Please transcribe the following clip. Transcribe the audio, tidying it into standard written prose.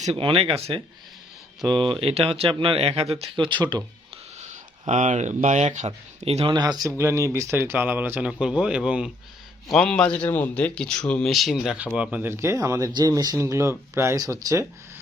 অনেক আছে। তো এটা হচ্ছে আপনার এক হাতের থেকেও ছোট আর বা এক হাত। এই ধরনের হাতছিপগুলো নিয়ে বিস্তারিত আলাপ আলোচনা করব এবং কম বাজেটের মধ্যে কিছু মেশিন দেখাবো আপনাদেরকে। আমাদের যেই মেশিনগুলো প্রাইস হচ্ছে